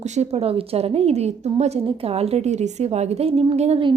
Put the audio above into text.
ಖುಷಿ ಪಡೋ ವಿಚಾರನೇ ಇದು. ತುಂಬ ಜನಕ್ಕೆ ಆಲ್ರೆಡಿ ರಿಸೀವ್ ಆಗಿದೆ. ನಿಮ್ಗೇನಾದರೂ.